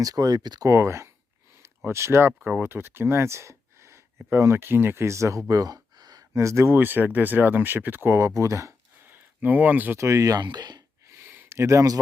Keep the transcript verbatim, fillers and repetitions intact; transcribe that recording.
Кінської підкови. От шляпка, отут кінець. І, певно, кінь якийсь загубив. Не здивуюся, як десь рядом ще підкова буде. Ну вон з отої ямки. Ідемо з.